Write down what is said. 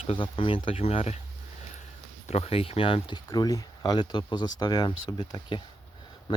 Zapamiętać w miarę. Trochę ich miałem, tych króli, ale to pozostawiałem sobie takie.